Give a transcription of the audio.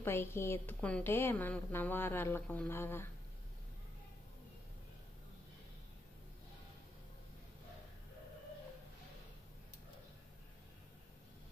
పైకి ఎత్తుకుంటే మనకు నవారు అల్లకం లాగా.